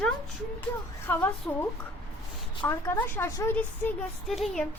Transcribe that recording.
Çünkü hava soğuk. Arkadaşlar, şöyle size göstereyim.